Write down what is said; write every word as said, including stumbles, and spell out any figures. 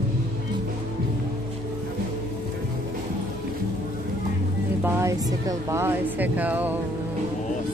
Bicycle, bicycle.